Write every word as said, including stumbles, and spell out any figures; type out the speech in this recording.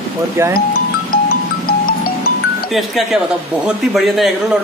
और क्या है टेस्ट का क्या बताऊँ, बहुत ही बढ़िया था एग रोल। और।